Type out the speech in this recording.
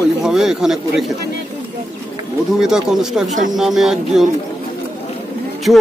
ওইভাবে এখানে করে খেতাম। মধুমিতা কনস্ট্রাকশন নামে একজন।